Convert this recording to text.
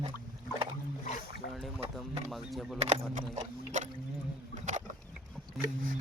చూడండి, మొత్తం మగ చేపలు పడతాయి.